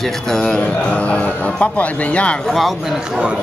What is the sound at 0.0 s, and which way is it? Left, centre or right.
Speech, centre.